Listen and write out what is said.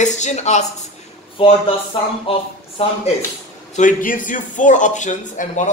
Question asks for the sum of SUMS. So it gives you four options and one